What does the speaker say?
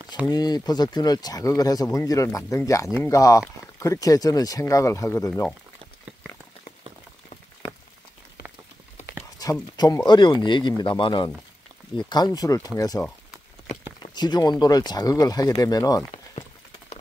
송이버섯균을 자극을 해서 원기를 만든 게 아닌가, 그렇게 저는 생각을 하거든요. 참 좀 어려운 얘기입니다만은 이 간수를 통해서 지중온도를 자극을 하게 되면은